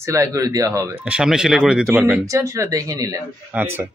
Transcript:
সেলাই করে দেওয়া হবে। সামনে সেলাই করে দিতে পারবেন। নিচ্ছেন সেটা দেখে নিলেন। আচ্ছা।